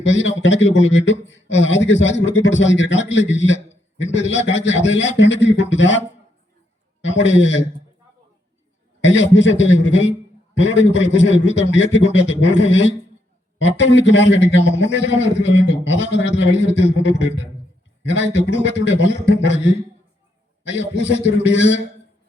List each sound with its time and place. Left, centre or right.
0.0 s a man's voice: left
7.0 s a man's voice: left
9.0 s a man's voice: left